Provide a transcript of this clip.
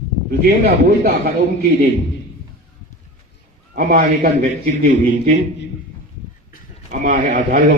Chuteng le aboi tah khat aum kit in. Ama hi kan vetchil diu hintin. Ama hi Aadhaar jong.